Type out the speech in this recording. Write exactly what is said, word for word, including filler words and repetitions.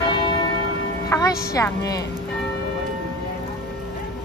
它会响哎。